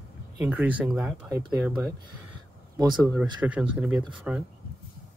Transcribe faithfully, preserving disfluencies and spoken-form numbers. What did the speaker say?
increasing that pipe there, but most of the restriction is gonna be at the front.